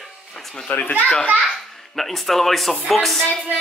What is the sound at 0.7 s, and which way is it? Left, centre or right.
Speech, left.